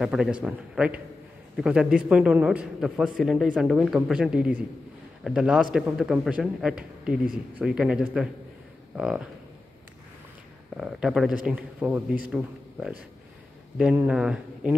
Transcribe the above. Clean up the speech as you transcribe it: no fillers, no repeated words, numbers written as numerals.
Tappet adjustment, right? Because at this point onwards, the first cylinder is undergoing compression TDC at the last step of the compression at TDC. So you can adjust the tappet adjusting for these two valves. Then